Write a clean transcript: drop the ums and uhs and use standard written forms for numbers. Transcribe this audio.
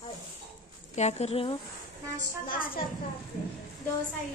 क्या कर रहे हो? नाश्ता कर रहे हैं। डोसा।